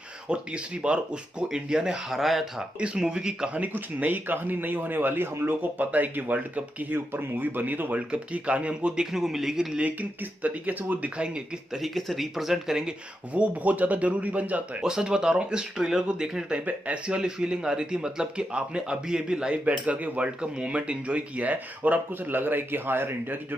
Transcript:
और तीसरी बार उसको इंडिया ने हराया था। इस मूवी की कहानी कुछ नई कहानी नहीं होने वाली। हम लोगों को पता है कि वर्ल्ड कप की ही ऊपर मूवी बनी तो वर्ल्ड कप की कहानी हमको देखने को मिलेगी, लेकिन किस तरीके से वो दिखाएंगे, किस तरीके से रिप्रेजेंट करेंगे, वो बहुत ज्यादा जरूरी बन जाता है। और सच बता रहा हूँ, इस ट्रेलर को देखने के टाइम पे ऐसी वाली फीलिंग आ रही थी, मतलब कि आपने अभी अभी लाइव बैठ करके world cup moment enjoy किया है और आपको लग रहा है कि हाँ यार, इंडिया की जो